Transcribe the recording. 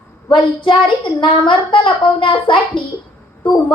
वैचारिक नामर्द लपवण्यासाठी तू.